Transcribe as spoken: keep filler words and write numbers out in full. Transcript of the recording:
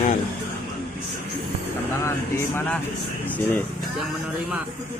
Tanda tangan di mana? Sini. Yang menerima.